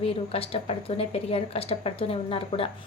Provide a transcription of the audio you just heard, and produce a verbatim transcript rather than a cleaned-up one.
వీరు కష్టపడుతూనే పెరిగారు, కష్టపడుతూనే ఉన్నారు కూడా.